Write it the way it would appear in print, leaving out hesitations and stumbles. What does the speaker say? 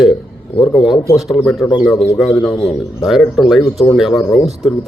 ఊరికే వాల్ పోస్టర్లు పెట్టడం కాదు, ఉగాది నామాన్ని డైరెక్ట్ లైవ్ చూడండి ఎలా రౌండ్స్ తిరుగుతారు.